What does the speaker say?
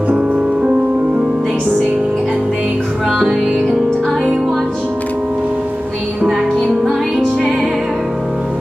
They sing and they cry, and I watch, lean back in my chair.